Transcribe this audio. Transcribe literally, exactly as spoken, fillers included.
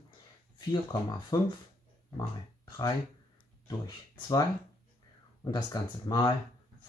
vier Komma fünf mal drei durch zwei und das Ganze mal.